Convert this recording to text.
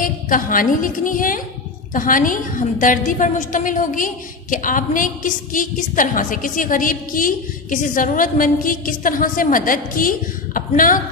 एक कहानी लिखनी है। कहानी हमदर्दी पर मुश्तमिल होगी कि आपने किसकी किस तरह से, किसी गरीब की, किसी ज़रूरतमंद की किस तरह से मदद की, अपना।